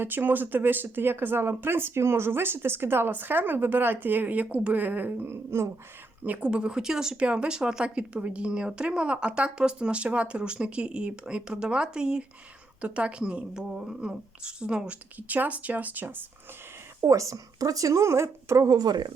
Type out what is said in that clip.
Чи можете вишити? Я казала, в принципі, можу вишити, скидала схеми, вибирайте, яку би ви хотіли, щоб я вам вишила, так відповіді не отримала. А так просто нашивати рушники і продавати їх, то так ні. Бо, ну, знову ж таки, час, час, час. Ось, про ціну ми проговорили.